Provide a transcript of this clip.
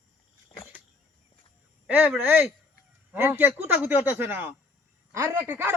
এ বড় এই, এ কে কুতা কুতি হতাছে না? আরে একটা কাঠ।